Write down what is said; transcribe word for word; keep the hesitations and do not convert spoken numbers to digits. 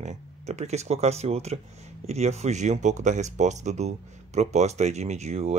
Né? Até porque se colocasse outra, iria fugir um pouco da resposta do, do propósito aí de medir o